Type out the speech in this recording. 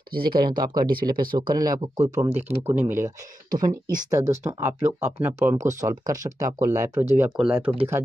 तो जैसे करें तो आपका डिस्प्ले पे शो करने लगा, आपको कोई प्रॉब्लम देखने को नहीं मिलेगा। तो फ्रेंड इस तरह दोस्तों आप लोग अपना प्रॉब्लम को सॉल्व कर सकते हैं। आपको लाइव प्रूफ जो भी आपको लाइव प्रूफ दिखा।